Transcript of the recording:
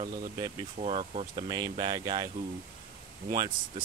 A little bit before, of course, the main bad guy who wants the